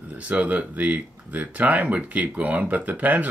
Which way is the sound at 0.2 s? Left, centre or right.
Right.